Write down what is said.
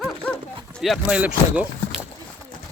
Jak najlepszego.